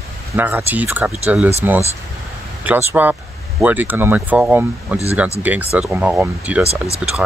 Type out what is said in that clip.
Narrativkapitalismus, Klaus Schwab, World Economic Forum und diese ganzen Gangster drumherum, die das alles betreiben.